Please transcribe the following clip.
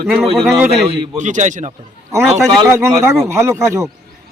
Member প্রধানকেও জানিয়েছি। কি চাইছেন আপনারা? আমরা চাইছি কাজ বন্ধ থাকুক, ভালো কাজ হোক।